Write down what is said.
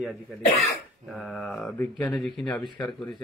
আজিকালি বিজ্ঞানে যিখিনি আৱিষ্কাৰ কৰিছে।